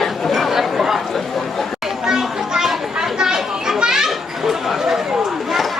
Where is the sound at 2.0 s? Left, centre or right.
Centre.